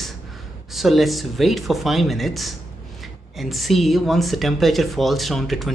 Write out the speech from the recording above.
So let's wait for 5 minutes and see once the temperature falls down to